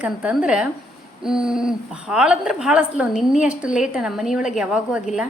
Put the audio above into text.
ಅಂತಂದ್ರೆ ಭಾಳ ಅಂದ್ರೆ ಭಾಳ ಸ್ಲೋ. ನಿನ್ನೆ ಅಷ್ಟು ಲೇಟ್ ನಮ್ಮ ಮನೆಯೊಳಗೆ ಯಾವಾಗೂ ಆಗಿಲ್ಲ.